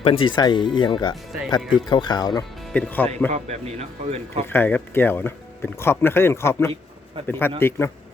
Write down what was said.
เพิ่นสิใส่เอียงกับพลาสติกขาวๆเนาะเป็นครอบเนาะ ใส่ครอบแบบนี้เนาะเขาเอิ้นครอบ คล้ายๆกับแก้วเนาะเป็นครอบนะเขาเอิ้นครอบเนาะเป็นพลาสติกเนาะ